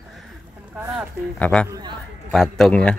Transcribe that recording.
Apa? Patung ya.